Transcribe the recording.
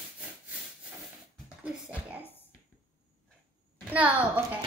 Please say yes. No, okay.